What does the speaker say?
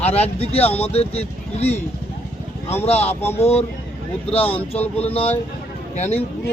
আর একদিকে আমাদের যে তিলি, আমরা আপামর মুদ্রা অঞ্চল বলে নয়, ক্যানিং।